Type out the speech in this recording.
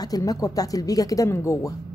المكوه بتاعت البيجه كده من جوه.